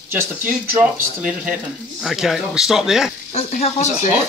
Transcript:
Just a few drops to let it happen. Okay, we'll stop there. How hot is that?